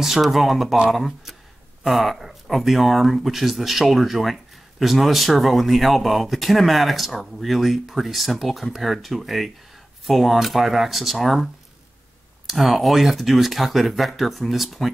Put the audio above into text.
Servo on the bottom of the arm, which is the shoulder joint. There's another servo in the elbow. The kinematics are really pretty simple compared to a full-on 5-axis arm. All you have to do is calculate a vector from this point.